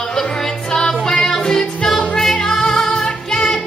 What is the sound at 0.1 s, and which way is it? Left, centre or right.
Music, centre.